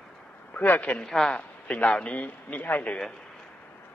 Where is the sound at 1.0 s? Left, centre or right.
Centre.